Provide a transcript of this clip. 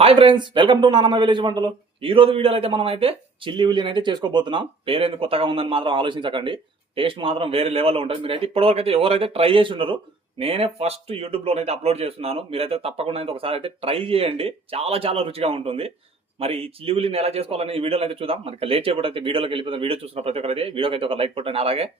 Hi friends, welcome to నానమ్మ village వంటలు. ఈ రోజు వీడియోలో అయితే మనం అయితే చిల్లి ఉల్లిని అయితే చేసుకోబోతున్నాం. పేరేందుకు కొత్తగా ఉందని మాత్రం ఆలోచించకండి, టేస్ట్ మాత్రం వేరే లెవెల్లో ఉంటుంది. మీరైతే ఇప్పటివరకు అయితే ఎవరైతే ట్రై చేసి ఉండరు, నేనే ఫస్ట్ యూట్యూబ్లో అయితే అప్లోడ్ చేస్తున్నాను. మీరైతే తప్పకుండా అయితే ఒకసారి అయితే ట్రై చేయండి, చాలా చాలా రుచిగా ఉంటుంది. మరి ఈ చిల్లి ఉల్లిని ఎలా చేసుకోవాలని ఈ వీడియోలో అయితే చూద్దాం. మరి లేట్ చేయకుండా అయితే వీడియోలోకి వెళ్ళిపోతాం. వీడియో చూస్తున్న ప్రతి ఒక్కరైతే వీడియోకి అయితే ఒక లైక్ కొట్టండి. అలాగే.